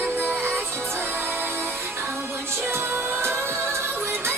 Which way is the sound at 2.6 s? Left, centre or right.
Right.